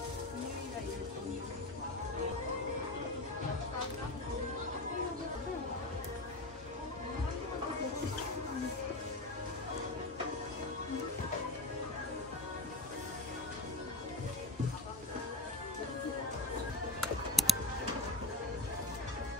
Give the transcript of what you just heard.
(no speech)